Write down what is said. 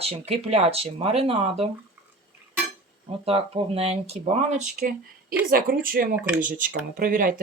Киплячим маринадом. Отак, повненькі баночки. І закручуємо кришечками. Провіряйте.